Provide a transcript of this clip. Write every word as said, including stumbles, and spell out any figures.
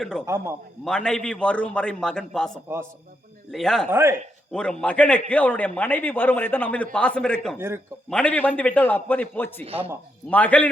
ஆமா. மனைவி வரும் வரை மகன் பாசம். பாசம். இல்லையா? ஏய், ஒரு மகனுக்கு அவனுடைய மனைவி வரும் வரை தான் நம்ம மீது பாசம் இருக்கும். இருக்கும். மனைவி வந்து விட்டால் அப்போதே போச்சு. ஆமா. மகளின்.